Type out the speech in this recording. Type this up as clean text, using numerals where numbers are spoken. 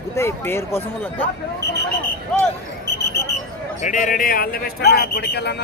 పేరు కోసం వాళ్ళు అంతే. Ready ready, all the best అన్న గుడికెళ్ళన్న.